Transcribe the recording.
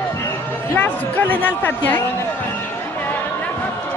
Place du Colonel Fabien.